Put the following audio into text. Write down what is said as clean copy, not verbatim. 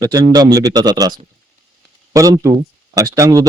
प्रचंड अम्लपित्ताचा त्रास होता. परंतु अष्टांग.